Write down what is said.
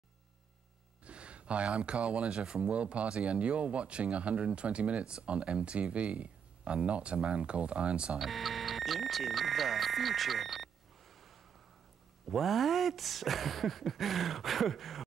Hi, I'm Karl Wallinger from World Party, and you're watching 120 Minutes on MTV, and not a man called Ironside. Into the future. What?